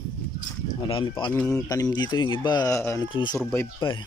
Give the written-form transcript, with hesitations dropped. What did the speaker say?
Marami pa kaming tanim dito, yung iba nagsusurvive pa eh.